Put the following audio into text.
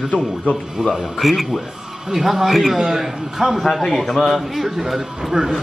这动物叫犊子，可以滚。那你看它这个，你看不出还可以什么？吃起来的味儿。